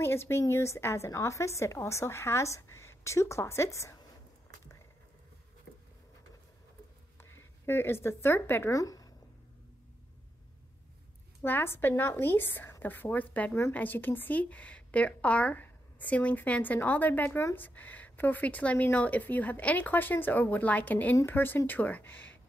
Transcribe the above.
Is being used as an office. It also has two closets. Here is the third bedroom. Last but not least, the fourth bedroom. As you can see, there are ceiling fans in all their bedrooms. Feel free to let me know if you have any questions or would like an in-person tour.